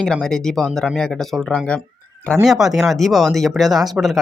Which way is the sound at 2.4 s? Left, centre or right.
Centre.